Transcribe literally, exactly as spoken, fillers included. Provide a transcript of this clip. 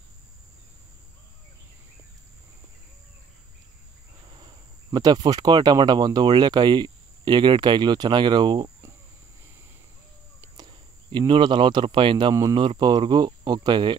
ಮತ್ತು first quality tomato ಬಂದು ಒಳ್ಳೆ ಕಾಯಿ, ಎ ಗ್ರೇಡ್ ಕಾಯಿಗಳು ಚೆನ್ನಾಗಿರೋವು ಇನ್ನೂರ ನಲವತ್ತು ರೂಪಾಯಿಂದ ಮುನ್ನೂರು ರೂಪಾಯಿವರೆಗೂ ಹೋಗ್ತಾಯಿದೆ.